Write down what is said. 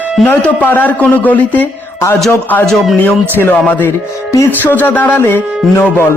নয়তো পাড়ার কোনো গলিতে। আজব আজব নিয়ম ছিল আমাদের। পিচ সোজা দাঁড়ালে নো বল।